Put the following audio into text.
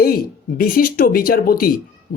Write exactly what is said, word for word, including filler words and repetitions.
এই বিশিষ্ট বিচারপতি।